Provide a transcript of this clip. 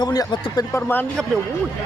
ครับเนี่ยมันจะเป็นประมาณนี้ครับเนี่ยโอ้ย